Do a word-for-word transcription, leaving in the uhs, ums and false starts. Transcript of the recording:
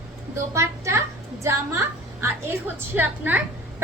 দোপাট্টা, জামা, আর এই হচ্ছে আপনার।